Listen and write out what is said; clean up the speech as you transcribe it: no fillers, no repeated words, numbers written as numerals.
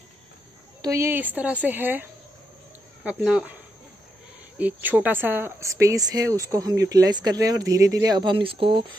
तो ये इस तरह से है, अपना एक छोटा सा स्पेस है, उसको हम यूटिलाइज़ कर रहे हैं और धीरे धीरे अब हम इसको